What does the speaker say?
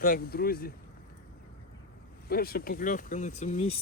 Так, друзі. Перша покльовка на цьому місці.